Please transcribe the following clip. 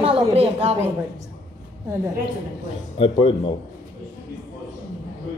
Malo prije kave. Da. Aj, pojedi malo.